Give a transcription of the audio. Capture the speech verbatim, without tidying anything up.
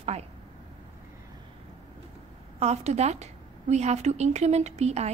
I. After that, we have to increment P I.